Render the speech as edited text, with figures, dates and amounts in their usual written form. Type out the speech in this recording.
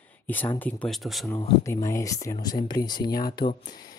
I santi in questo sono dei maestri, hanno sempre insegnato.